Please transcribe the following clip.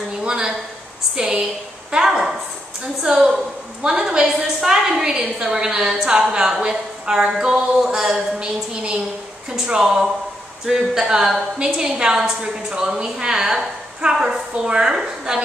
You want to stay balanced. And so one of the ways, there's 5 ingredients that we're going to talk about with our goal of maintaining control through, maintaining balance through control. And we have proper form. That